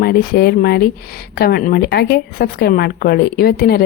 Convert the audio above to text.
ಮಾಡಿ, ಶೇರ್ ಮಾಡಿ, ಕಮೆಂಟ್ ಮಾಡಿ, ಹಾಗೆ ಸಬ್ಸ್ಕ್ರೈಬ್ ಮಾಡ್ಕೊಳ್ಳಿ. ಇವತ್ತಿನ.